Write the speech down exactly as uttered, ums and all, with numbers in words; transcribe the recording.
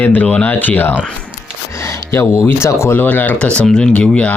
द्रोणाचिया. या ओवीचा खोलवर अर्थ समजून घेऊया.